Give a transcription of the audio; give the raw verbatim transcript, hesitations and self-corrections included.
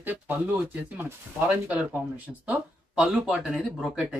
అయితే పళ్ళు వచ్చేసి మనకి orange colour combinations తో పళ్ళు పార్ట్ అనేది బ్రొకెట్.